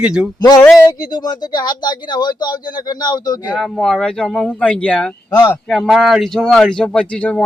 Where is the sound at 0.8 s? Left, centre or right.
Left.